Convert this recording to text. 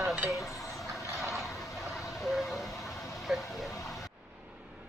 Base for the tortilla.